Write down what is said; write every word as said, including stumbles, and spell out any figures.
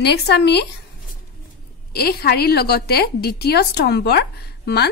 Next আমি এই শাৰীৰ লগতে দ্বিতীয় স্তম্ভৰ মান।